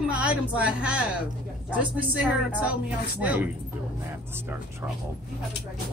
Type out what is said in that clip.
The items I have just to sit here and tell me I'm stealing. Why are you even doing that to start trouble?